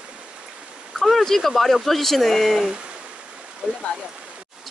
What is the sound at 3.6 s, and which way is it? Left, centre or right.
Speech, right.